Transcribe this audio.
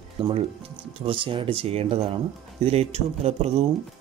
നമ്മൾ തുടർച്ചയായിട്ട് ചെയ്യേണ്ടതാണ്. ഇതിലേറ്റവും ഫലപ്രദവും.